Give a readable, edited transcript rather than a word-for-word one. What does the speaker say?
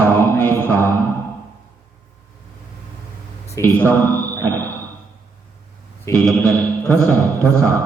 2ใน2สีส้ม สีน้ำเงินทดสอบทดสอบ